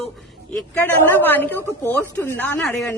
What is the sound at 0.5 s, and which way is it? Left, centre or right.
A woman's voice, centre.